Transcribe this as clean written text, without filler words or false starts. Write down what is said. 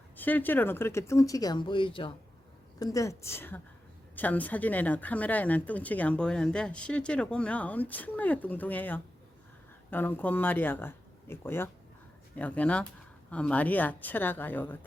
실제로는 그렇게 뚱치게 안 보이죠. 근데 참 사진에는 카메라에는 뚱치게 안 보이는데 실제로 보면 엄청나게 뚱뚱해요. 이거는 곰마리아가 있고요. 여기는 마리아 철화가 여기.